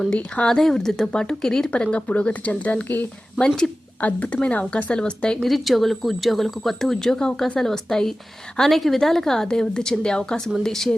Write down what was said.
ఉంది. ఆదాయ వృద్ధితో పాటు కెరీర్ పరంగా పురోగతి చెందడానికి మంచి అద్భుతమైన అవకాశాలు వస్తాయి. నిరుద్యోగులకు, ఉద్యోగులకు కొత్త ఉద్యోగ అవకాశాలు వస్తాయి. అనేక విధాలుగా ఆదాయ వృద్ధి చెందే అవకాశం ఉంది. షేర్